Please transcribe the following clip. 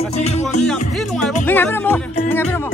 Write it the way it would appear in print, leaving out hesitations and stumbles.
ꯉꯁꯤꯒꯤ ꯕꯣꯜꯁꯤ ꯌꯥꯝ ꯊꯤ ꯅꯨꯡꯉꯥꯏꯕ ꯃꯤꯡ ꯍꯥꯏꯕꯤꯔꯝꯃꯣ, ꯃꯤꯡ ꯍꯥꯏꯕꯤꯔꯝꯃꯣ꯫